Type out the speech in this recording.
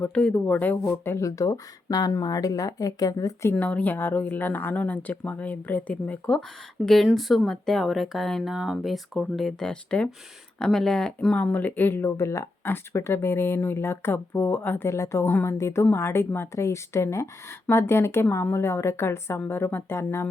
ಬಿಟ್ಟು ಇದು ವಡೆ ಹೋಟೆಲ್ದು, ನಾನು ಮಾಡಿಲ್ಲ, ಯಾಕೆಂದರೆ ತಿನ್ನೋರು ಯಾರೂ ಇಲ್ಲ. ನಾನು ನನ್ನ ಚಿಕ್ಕ ಮಗ ಇಬ್ಬರೇ ತಿನ್ನಬೇಕು. ಗೆಣಸು ಮತ್ತು ಅವರೆಕಾಯಿನ ಬೇಯಿಸ್ಕೊಂಡಿದ್ದೆ ಅಷ್ಟೇ. ಆಮೇಲೆ ಮಾಮೂಲಿ ಎಳ್ಳು ಬೆಲ್ಲ ಅಷ್ಟು ಬಿಟ್ಟರೆ ಬೇರೆ ಏನೂ ಇಲ್ಲ. ಕಬ್ಬು ಅದೆಲ್ಲ ತೊಗೊಂಬಂದಿದ್ದು, ಮಾಡಿದ್ದು ಮಾತ್ರ ಇಷ್ಟೇ. ಮಧ್ಯಾಹ್ನಕ್ಕೆ ಮಾಮೂಲಿ ಅವರೆಕಾಳು ಸಾಂಬಾರು ಮತ್ತು ಅನ್ನ.